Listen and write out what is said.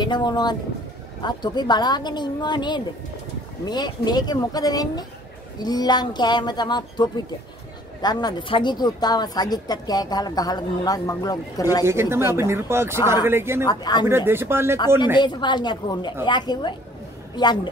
වෙන මොනවද? ආ තොපි බලාගෙන ඉන්නවා නේද? මේකේ මොකද වෙන්නේ? ඉල්ලන් කෑම තමයි තොපිට. දන්නවද? සජිතුත් ආව, සජිත්ත් කෑ ගහලා ගහලා මොනවද මගුලක් කරලා. ඒකෙන් තමයි අපි නිර්පාක්ෂික අරගලය කියන්නේ. අපිට දේශපාලනයක් ඕනේ නැහැ. දේශපාලනයක් ඕනේ නැහැ. එයා කිව්වේ යන්න.